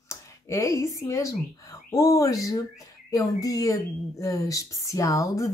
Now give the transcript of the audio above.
É isso mesmo. Hoje é um dia especial.